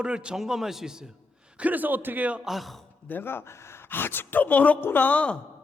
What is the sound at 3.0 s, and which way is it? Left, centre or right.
A woman's voice, left.